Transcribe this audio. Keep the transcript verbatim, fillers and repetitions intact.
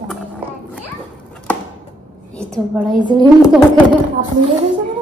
ये तो बड़ा इजीली निकल गया। आप।